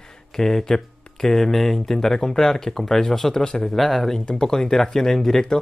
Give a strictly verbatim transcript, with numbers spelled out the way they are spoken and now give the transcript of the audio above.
Que, que, que me intentaré comprar, que compraréis vosotros, etcétera. Un poco de interacción en directo.